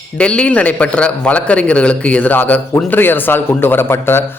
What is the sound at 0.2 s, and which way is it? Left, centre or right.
A man's voice, centre.